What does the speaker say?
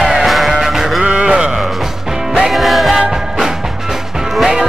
Make a little love. Make a little love. Make a